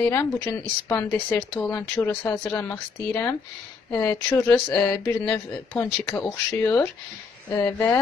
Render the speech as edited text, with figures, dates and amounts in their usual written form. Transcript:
Bu gün ispan deserti olan churros hazırlamaq istəyirəm. Churros bir növ ponçika oxşuyur və